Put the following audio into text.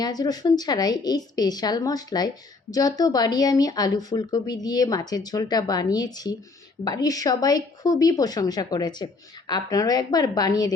পেঁয়াজ রসুন ছাড়াই এই স্পেশাল মশলায় যতবারই আমি আলু ফুলকপি দিয়ে মাছের ঝোলটা বানিয়েছি, বাড়ির সবাই খুবই প্রশংসা করেছে। আপনারাও একবার বানিয়ে।